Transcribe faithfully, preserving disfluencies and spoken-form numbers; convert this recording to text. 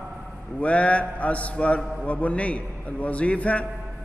وأصفر وبنية. الوظيفة.